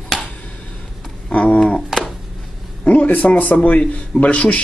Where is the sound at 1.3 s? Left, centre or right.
Left.